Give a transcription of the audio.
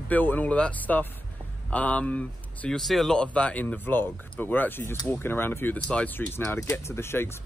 Built and all of that stuff. So you'll see a lot of that in the vlog, but we're actually just walking around a few of the side streets now to get to the Sheikh's.